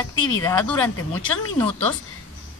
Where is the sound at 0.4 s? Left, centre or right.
Centre.